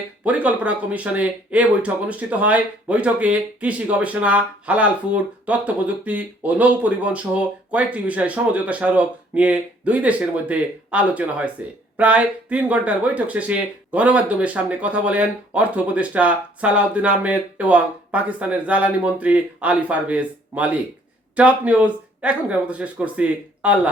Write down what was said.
পরিকল্পনা কমিশনে এ বৈঠক অনুষ্ঠিত হয়। বৈঠকে কৃষি গবেষণা, হালাল ফুড, তথ্য প্রযুক্তি ও নৌ পরিবহন সহ কয়েকটি বিষয়ে সমঝোতা স্মারক নিয়ে দুই দেশের মধ্যে আলোচনা হয়েছে। প্রায় 3 ঘন্টার বৈঠক শেষে গণমাধ্যমের সামনে কথা বলেন অর্থ উপদেষ্টা সালাউদ্দিন আহমেদ এবং পাকিস্তানের জ্বালানি মন্ত্রী আলী পারভেজ মালিক। টপ নিউজ এখনকার মতো শেষ করছি। আল্লাহ।